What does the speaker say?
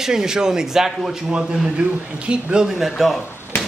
Make sure you show them exactly what you want them to do and keep building that dog.